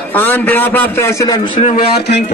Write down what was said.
On behalf of Tehsil administration, we are thankful.